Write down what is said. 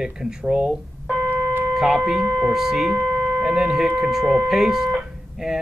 Hit Control Copy or C, and then hit Control Paste.